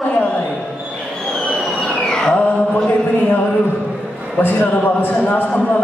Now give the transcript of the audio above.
यहाँलाई पक्कै पनि यहाँहरू बसिरहनु भएको छ, नाच्नु।